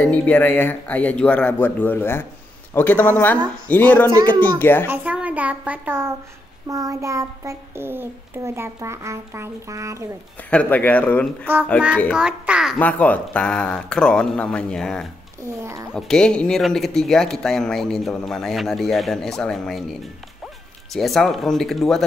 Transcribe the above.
Ini biar ayah juara buat dulu ya. Oke teman-teman, ini ronde ketiga. Esa mau dapat itu, dapat harta karun. Harta karun. Kok Oke. Mahkota. Mahkota, kron namanya. Iya. Oke, ini ronde ketiga kita yang mainin teman-teman. Ayah Nadia dan Esal yang mainin. Si Esal ronde kedua.